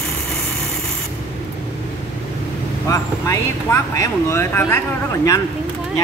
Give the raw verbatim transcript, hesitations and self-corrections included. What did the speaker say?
Wow, máy quá khỏe mọi người, thao tác nó rất là nhanh.